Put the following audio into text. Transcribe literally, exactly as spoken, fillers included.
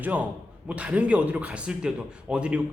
그죠? 뭐 다른 게 어디로 갔을 때도 어디로.